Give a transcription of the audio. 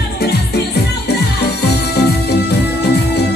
Brasil, salta!